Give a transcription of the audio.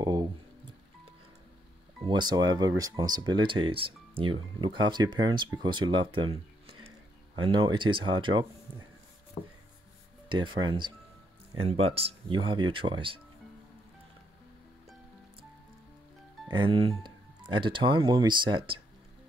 Or whatsoever responsibilities. You look after your parents because you love them. I know it is hard job, dear friends, but you have your choice. And at the time when we set